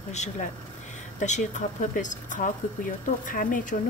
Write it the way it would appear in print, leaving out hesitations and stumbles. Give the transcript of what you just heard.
quas zug lawm. Tab sis qhov purpose qhov kws kuv yuav tuaj qha mej rua